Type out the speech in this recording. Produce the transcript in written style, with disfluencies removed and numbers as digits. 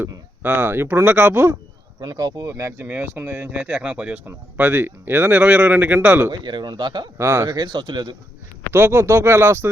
ఇప్పుడున్న కాపు? ఇప్పుడున్న కాపు మ్యాక్సిమం మేము వేసుకున్న ఏంచిన అయితే ఎకరా 10 వేసుకున్నాం. 10, ఏదైనా 20-22 క్వింటాలు. 22 దాకా. 20 అయితే సచ్చు లేదు. తూకం ఎలా వస్తుంది?